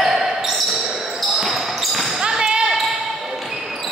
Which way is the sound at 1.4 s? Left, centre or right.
Centre.